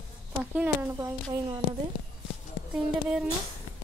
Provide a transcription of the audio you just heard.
പക്കീനാണ് pi എന്ന് പറഞ്ഞത്. ഇതിന്റെ പേരിന്.